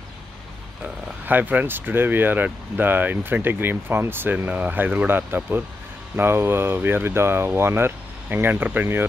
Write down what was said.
Hi friends, today we are at the Infinity Green Farms in Hyderabad, Attapur. Now we are with the owner, young entrepreneur.